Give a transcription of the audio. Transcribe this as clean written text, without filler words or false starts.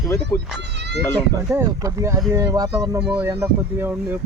ఇవైతే కొంచెం డల్ ఉంటాయి. అంటే కొద్దిగా అది వాతావరణము ఎండ కొద్దిగా ఉండి.